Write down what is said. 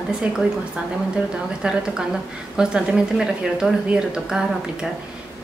Seco y constantemente lo tengo que estar retocando. Constantemente me refiero todos los días, retocar o aplicar.